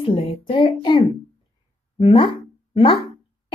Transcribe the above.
Letter M. M, M.